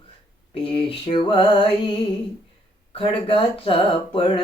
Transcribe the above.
पेशवाई खडगाचा पण.